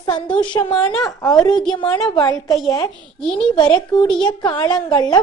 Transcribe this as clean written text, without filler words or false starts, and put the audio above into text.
சந்தோஷமான ஆரோக்கியமான வாழ்க்கைய இனி வரக்கூடிய காலங்கள்ல.